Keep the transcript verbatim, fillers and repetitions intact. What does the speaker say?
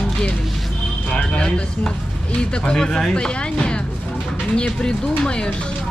Понедельник. Да, то есть мы... И такого состояния не придумаешь.